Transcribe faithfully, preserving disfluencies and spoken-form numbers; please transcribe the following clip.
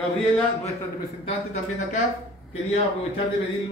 Gabriela, nuestra representante también acá, quería aprovechar de pedirle